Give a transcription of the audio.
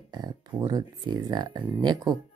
porodice, za nekog.